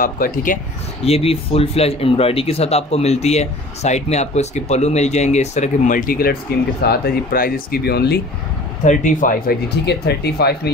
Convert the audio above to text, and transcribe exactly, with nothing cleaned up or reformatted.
आपका, ठीक है। ये भी full flash embroidery के साथ आपको मिलती है। साइड में आपको इसके पल्लू मिल जाएंगे इस तरह के multi colour scheme के साथ है जी। प्राइस इसकी भी only thirty five है जी, ठीक है। थर्टी फाइव में।